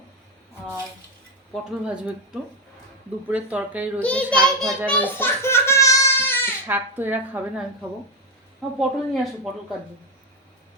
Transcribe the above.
আর পটল ভাজবো একটু। দুপুরের তরকারি রয়েছে, শাক ভাজা রয়েছে। শাক তো এরা খাবে না, আমি খাবো। পটল নিয়ে আসো, পটল কাটবো।